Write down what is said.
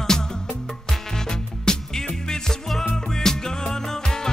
If it's war we're gonna